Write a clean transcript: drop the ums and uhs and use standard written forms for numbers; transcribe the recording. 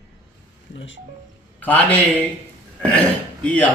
కానీ ఈ